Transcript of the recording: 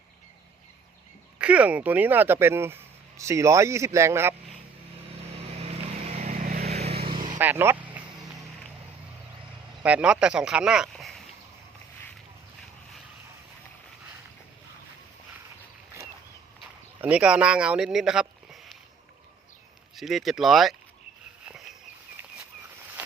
เครื่องตัวนี้น่าจะเป็น 420 แรงนะครับ 8 น็อต 8 น็อตแต่2คันน่ะ อันนี้ก็หน้าเงานิด ๆ นะครับ ซีรีส์700